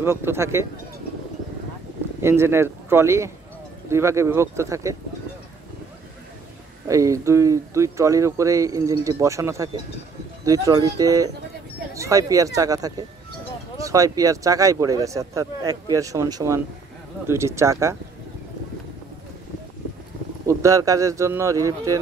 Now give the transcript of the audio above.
বিভক্ত থাকে। ইঞ্জিনের ট্রলি দুই ভাগে বিভক্ত থাকে। এই দুই ট্রলির উপরে ইঞ্জিনটি বসানো থাকে। দুই ট্রলিতে 6 পেয়ার চাকা থাকে। 6 পেয়ার চাকাই পড়ে গেছে, অর্থাৎ এক পেয়ার সমান সমান দুইটি চাকা। উদ্ধার কাজের জন্য রিলিফ ট্রেন।